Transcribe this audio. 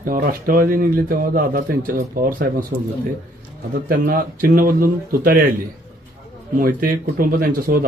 तेव्हा राष्ट्रवादी निघली तेव्हा दादा त्यांच्या पवार साहेबांसोबत होते. आता त्यांना चिन्ह बदलून तुतारी आली, मोहिते कुटुंब त्यांच्यासोबत.